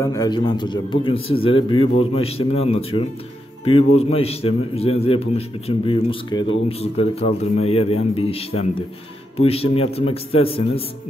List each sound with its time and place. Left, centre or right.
0.0 s a man's voice: centre